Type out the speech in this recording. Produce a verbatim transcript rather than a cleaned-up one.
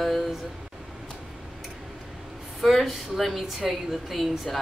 First, let me tell you the things that I